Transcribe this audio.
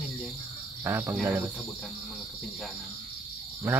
Hindi. Ah, pag nalabas. Abutan ng mga kapinsanan.